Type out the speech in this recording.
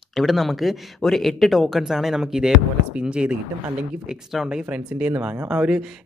ഇവിടെ നമുക്ക് ഒരു 8 ടോക്കൺസ് ആണെങ്കിൽ നമുക്ക് ഇതേപോലെ സ്പിൻ ചെയ്ത് കിട്ടും. അല്ലെങ്കിൽ എക്സ്ട്രാ ഉണ്ടെങ്കിൽ ഫ്രണ്ട്സിന്റെ നിന്ന് വാങ്ങാം. ആ ഒരു